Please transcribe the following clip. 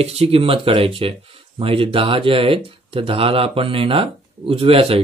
एक्सची किंमत काढायची आहे. मग हे जे 10 जे आहेत त्या 10ला आपण नेणार उजव्या साईड.